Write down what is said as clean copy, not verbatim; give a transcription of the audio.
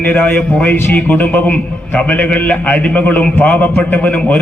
ായ ഖുറൈശി കുടുംബവും കവലകളിലെ അടിമകളും പാവപ്പെട്ടവനും.